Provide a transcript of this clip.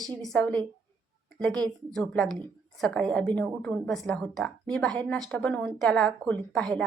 विसावले. लगेच झोप लागली. सकाळी अभिनव उठून बसला होता. मी बाहेर नाश्ता बनवून त्याला खोलीत पाहायला.